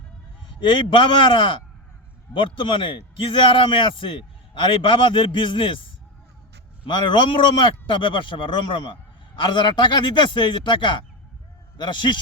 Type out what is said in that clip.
এই বাবারা বর্তমানে কি যে আরামে আছে, আর এই বাবাদের বিজনেস মানে রমরমা একটা ব্যাপার স্যাপার, রমরমা। আর যারা টাকা দিতেছে, এই যে টাকা যারা শিষ্য।